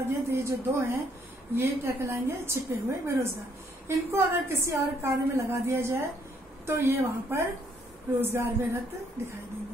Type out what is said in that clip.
तो ये जो दो हैं ये क्या कहलाएंगे? छिपे हुए बेरोजगार। इनको अगर किसी और कार्य में लगा दिया जाए तो ये वहां पर रोजगार में रत दिखाई देंगे।